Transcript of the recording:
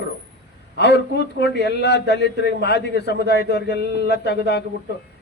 ಅವ್ರು ಕೂತ್ಕೊಂಡು ಎಲ್ಲ ದಲಿತರಿಗೆ, ಮಾದಿಗ ಸಮುದಾಯದವ್ರಿಗೆಲ್ಲ ತೆಗೆದಾಕ್ಬಿಟ್ಟು.